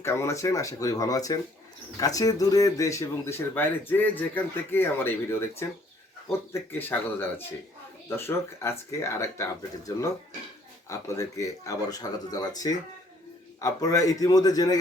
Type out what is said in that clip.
কেমন আছেন? আশা করি ভালো আছেন। কাছে দূরে, দেশ এবং দেশের বাইরে যে যেখান থেকে আমার এই ভিডিও দেখছেন প্রত্যেককে স্বাগত জানাচ্ছি। দর্শক, আজকে আর একটা আপডেটের জন্য আপনাদেরকে আবারও স্বাগত জানাচ্ছি। আপনারা ইতিমধ্যে জেনে